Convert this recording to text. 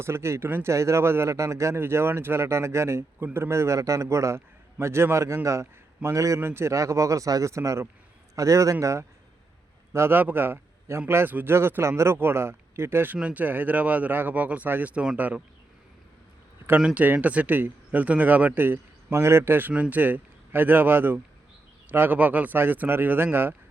అసలుకి ఇటు నుంచి హైదరాబాద్ వెళ్ళటానికి కానీ, విజయవాడ నుంచి వెళ్ళటానికి కానీ, గుంటూరు మీద వెళ్ళటానికి కూడా మధ్య మార్గంగా మంగళగిరి నుంచి రాకపోకలు సాగిస్తున్నారు. అదేవిధంగా దాదాపుగా ఎంప్లాయీస్, ఉద్యోగస్తులు అందరూ కూడా ఈ స్టేషన్ నుంచే హైదరాబాద్ రాకపోకలు సాగిస్తూ ఉంటారు. ఇక్కడ నుంచే ఇంటర్సిటీ వెళ్తుంది కాబట్టి మంగళగిరి స్టేషన్ నుంచే హైదరాబాదు రాకపోకలు సాగిస్తున్నారు. ఈ విధంగా.